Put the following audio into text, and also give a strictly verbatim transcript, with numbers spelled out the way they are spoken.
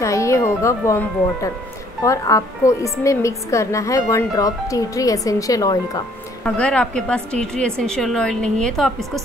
चाहिए होगा warm water और आपको इसमें मिक्स करना है one drop tea tree essential oil का। अगर आपके पास tea tree essential oil नहीं है तो आप इसको।